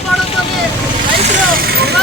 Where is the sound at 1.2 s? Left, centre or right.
Right.